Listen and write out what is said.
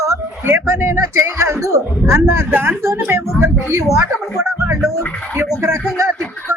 ఏ పనైనా చేయగలదు అన్న దాంతోనే మేము ఈ ఓటమిని కూడా వాళ్ళు ఒక రకంగా తిప్పుకొని.